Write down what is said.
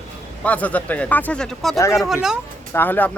5000 টাকা। 5000। কত করে হলো? তাহলে আপনার।